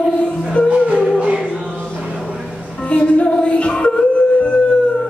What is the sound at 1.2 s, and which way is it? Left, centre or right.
Music, right.